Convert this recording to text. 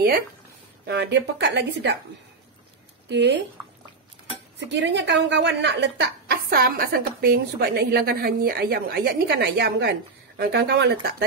Ya. Dia pekat lagi sedap. Okey. Sekiranya kawan-kawan nak letak asam keping sebab nak hilangkan hanyir ayam. Ayam ni kan ayam kan. Kawan-kawan letak.